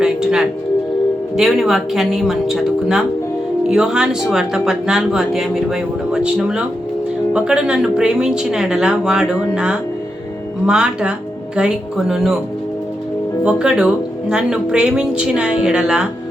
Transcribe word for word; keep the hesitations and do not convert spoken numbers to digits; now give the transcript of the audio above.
అంటున్నాడు. దేవుని వాక్యాన్ని మనం చదువుకుందాం. యోహాను సువార్త పద్నాలుగో అధ్యాయం ఇరవై మూడవ వచనంలో, ఒకడు నన్ను ప్రేమించిన ఎడల వాడు నా మాట గైకొనును. ఒకడు నన్ను ప్రేమించిన ఎడల.